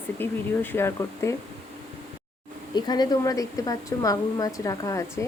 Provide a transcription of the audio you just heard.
Recipe video share করতে। এখানে তোমরা দেখতে পাচ্ছ মাগুর মাছ রাখা আছে।